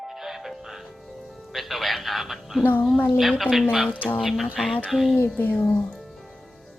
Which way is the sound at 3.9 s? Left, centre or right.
Left.